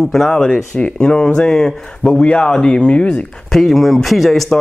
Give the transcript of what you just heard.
And all of that shit, you know what I'm saying? But we all did music. When PJ started.